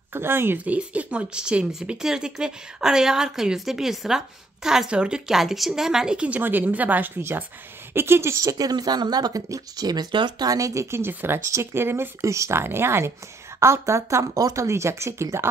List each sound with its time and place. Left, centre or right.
0.1 s speech: right
0.7 s speech: centre
6.4 s a woman's voice: right
7.2 s speech: right
8.4 s speech: right
10.6 s speech: right
12.2 s speech: right